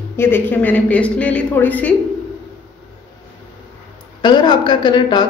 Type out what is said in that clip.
ये देखिए मैंने पेस्ट ले ली थोड़ी सी। अगर आपका कलर डार्क